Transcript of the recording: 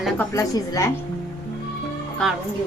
पालक आपला शिजलाय, काढून घेऊ.